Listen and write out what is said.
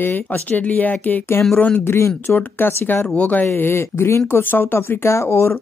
Australia के Cameron Green चोट का शिकार हो गए हैं। ग्रीन को साउथ अफ्रीका और